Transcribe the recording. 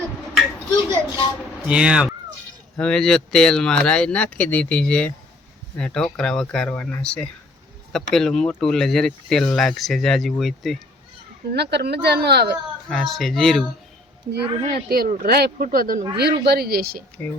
એમ હવે જો તેલમાં રાઈ નાખી દીધી છે અને ઢોકરા વઘારવાના છે. તપેલું મોટું એટલે જરીક તેલ લાગશે, જાજુ હોય તો. નકર મજા ન આવે. આ છે જીરું. જીરું હે, તેલ રાય ફૂટવા દોનું, જીરું બરી જશે. એવું.